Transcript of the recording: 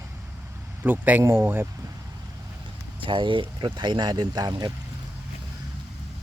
ปลูกแตงโมครับ ใช้รถไถนาเดินตามครับ